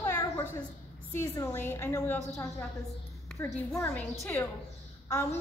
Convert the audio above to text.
Our horses seasonally. I know we also talked about this for deworming too. We